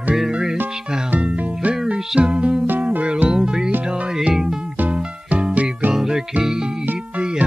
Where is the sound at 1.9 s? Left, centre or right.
Centre.